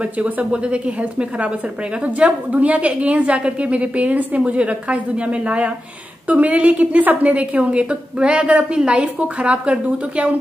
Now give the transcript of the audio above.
बच्चे को, सब बोलते थे कि हेल्थ में खराब असर पड़ेगा। तो जब दुनिया के अगेंस्ट जाकर के मेरे पेरेंट्स ने मुझे रखा, इस दुनिया में लाया, तो मेरे लिए कितने सपने देखे होंगे। तो मैं अगर अपनी लाइफ को खराब कर दूं तो क्या।